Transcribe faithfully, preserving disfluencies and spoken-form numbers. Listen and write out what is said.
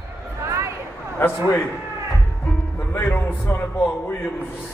That's the way the late old Sonny Boy Williams.